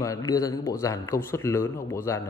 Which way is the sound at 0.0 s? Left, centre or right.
Centre.